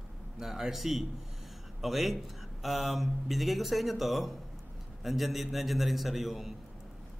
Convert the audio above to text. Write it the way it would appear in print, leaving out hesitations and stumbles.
Na RC. Okay? Binigay ko sa inyo to. Nandyan na rin, sir, yung